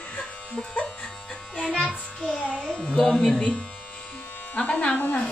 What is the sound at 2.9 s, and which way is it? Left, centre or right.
Speech, left.